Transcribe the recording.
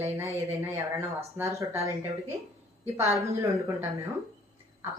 అయినా ఏదైనా ఎవరైనా వస్తున్నారు చుట్టాలంటే ఈ పాల ముంజలు వండుకుంటాం మేము. ఆ.